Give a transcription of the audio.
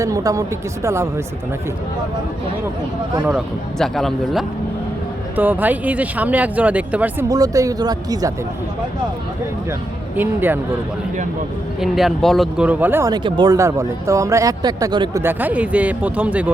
মোটামুটি কিছুটা লাভ হয়েছে তো নাকি? কোনো রকম। যাক আলহামদুলিল্লাহ। তো ভাই এই যে সামনে এক জোড়া দেখতে পাচ্ছি, মূলত এই জোড়া কি জাতের? ইন্ডিয়ান গরু বলে, ইন্ডিয়ান বলদ গরু বলে, অনেকে বোল্ডার বলে। তো আমরা একটা একটা করে একটু দেখাই। এই যে প্রথম যে